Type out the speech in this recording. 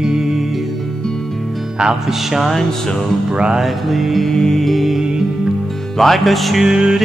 Alfie shines so brightly, like a shooting.